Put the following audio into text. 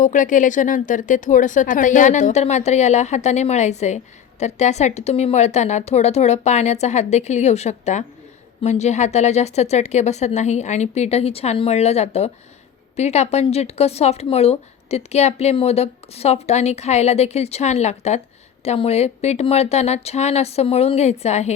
मोकळं केल्याच्या नंतर ते थोडंसं आता यानंतर मात्र याला हाताने मळायचं आहे. तर त्यासाठी तुम्ही मळताना थोडं थोडं पाण्याचा हात देखील घेऊ शकता, म्हणजे हाताला जास्त चटके बसत नाही आणि पीठही छान मळलं जातं. पीठ आपण जितकं सॉफ्ट मळू तितके आपले मोदक सॉफ्ट आणि खायला देखील छान लागतात. त्यामुळे पीठ मळताना छान असं मळून घ्यायचं आहे.